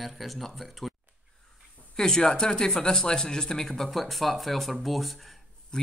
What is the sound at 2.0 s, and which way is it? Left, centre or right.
A man's voice, centre.